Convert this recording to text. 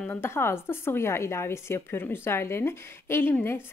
Daha az da sıvı yağ ilavesi yapıyorum üzerlerine. Elimle.